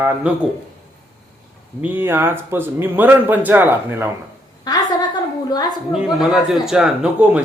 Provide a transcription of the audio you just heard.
नको. मी आजपासून मी मरण पण चहाला हात नाही लावणार. असं नका ना बोलू, असं कुठं बोलत मी मला तो असतं. चहा नको. म्हणजे.